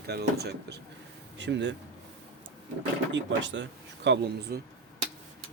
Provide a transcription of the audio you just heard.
Yeterli olacaktır. Şimdi ilk başta şu kablomuzu.